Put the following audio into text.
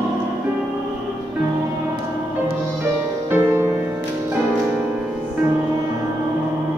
(no speech)